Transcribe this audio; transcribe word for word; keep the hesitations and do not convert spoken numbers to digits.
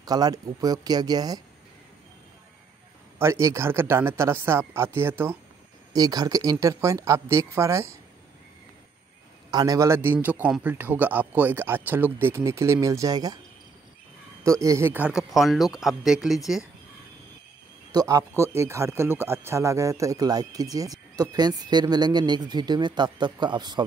Colour उपयोग किया गया है। और एक घर का दाहिने तरफ से आप आती है तो एक घर के इंटर पॉइंट आप देख पा रहे हैं। आने वाला दिन जो कंप्लीट होगा आपको एक अच्छा लुक देखने के लिए मिल जाएगा। तो ये है घर का फ्रंट लुक, आप देख लीजिए। तो आपको एक घर का लुक अच्छा लगा है तो एक लाइक कीजिए। तो फ्रेंड्स फिर मिलेंगे नेक्स्ट वीडियो में, तब तक का आप सब।